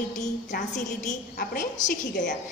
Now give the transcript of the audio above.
લીટી, ત્રાંસી લીટી આપણે શીખી ગયા.